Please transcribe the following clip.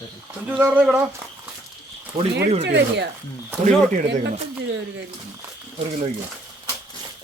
പൊടി പൊടി ഉരുട്ടി, പൊടി ഉരുട്ടി എടുത്തേക്കുന്നു. 85 രൂപ ഒരു കരി. ഒരു കിലോയ്ക്ക്.